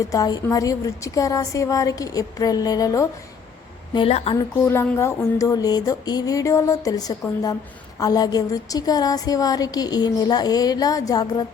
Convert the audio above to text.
మరియు వృశ్చిక రాశి వారికి ఏప్రిల్ నెలలో నెల అనుకూలంగా ఉందో లేదో ఈ వీడియోలో తెలుసుకుందాం. అలాగే వృశ్చిక రాశి వారికి ఈ నెల ఎలా జాగ్రత్త.